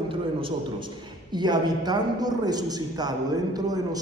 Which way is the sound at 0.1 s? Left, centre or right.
Centre.